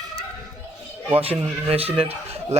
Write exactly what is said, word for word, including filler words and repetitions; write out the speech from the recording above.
Washing মেশিনের।